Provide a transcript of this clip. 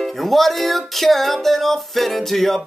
And what do you care if they don't fit into your